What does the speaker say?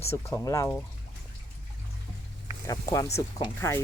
สุขของเรา กับความสุขของใคร